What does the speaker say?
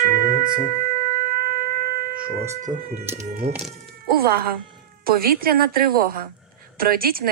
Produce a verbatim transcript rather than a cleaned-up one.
Починається шоста, дозніму. Увага! Повітряна тривога. Пройдіть в